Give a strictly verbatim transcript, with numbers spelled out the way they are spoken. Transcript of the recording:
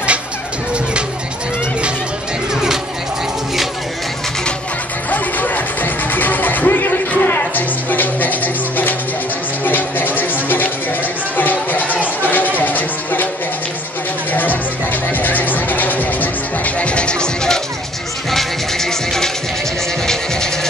Bring in the cat.